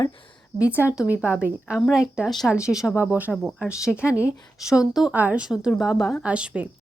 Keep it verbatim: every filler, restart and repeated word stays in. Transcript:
বিচার তুমি পাবেই। আমরা একটা সালিশি সভা বসাবো, আর সেখানে সন্তু আর সন্তুর বাবা আসবে।